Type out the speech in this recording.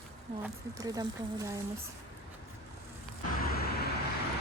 От, і прийдемо прогуляємось.